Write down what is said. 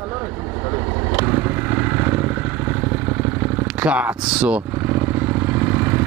Cazzo.